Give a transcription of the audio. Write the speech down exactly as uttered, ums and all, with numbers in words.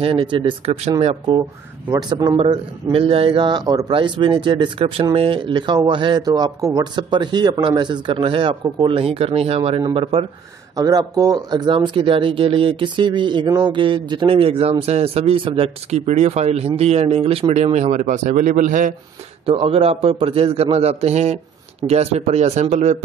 हैं। नीचे डिस्क्रिप्शन में आपको व्हाट्सएप नंबर मिल जाएगा और प्राइस भी नीचे डिस्क्रिप्शन में लिखा हुआ है, तो आपको व्हाट्सएप पर ही अपना मैसेज करना है, आपको कॉल नहीं करनी है हमारे नंबर पर। अगर आपको एग्ज़ाम्स की तैयारी के लिए किसी भी इग्नू के जितने भी एग्ज़ाम्स हैं सभी सब्जेक्ट्स की P D F file Hindi and English medium में हमारे पास अवेलेबल है। तो अगर आप परचेज़ करना चाहते हैं गैस पेपर या सैम्पल पेपर।